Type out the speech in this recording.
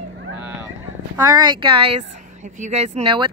Wow. All right, guys, if you guys know what